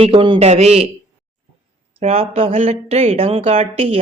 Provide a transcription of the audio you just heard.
கொண்டவே. இராப்பகலற்ற இடங்காட்டி.